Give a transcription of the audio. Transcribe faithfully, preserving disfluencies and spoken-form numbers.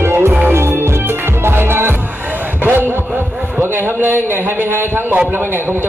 Vâng, và ngày hôm nay ngày hai mươi hai tháng một năm hai nghìn không trăm.